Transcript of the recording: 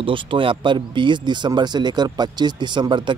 दोस्तों यहाँ पर 20 दिसंबर से लेकर 25 दिसंबर तक।